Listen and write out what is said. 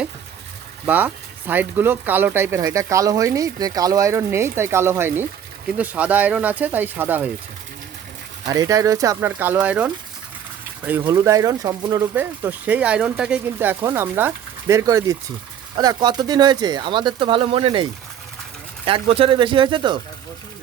বা সাইডগুলো কালো টাইপের হয়। এটা কালো হয়নি, যে কালো আয়রন নেই তাই কালো হয়নি, কিন্তু সাদা আয়রন আছে তাই সাদা হয়েছে। আর এটাই রয়েছে আপনার কালো আয়রন, এই হলুদ আয়রন সম্পূর্ণরূপে। তো সেই আয়রনটাকেই কিন্তু এখন আমরা বের করে দিচ্ছি। দাদা কতদিন হয়েছে? আমাদের তো ভালো মনে নেই, এক বছরের বেশি হয়েছে তো?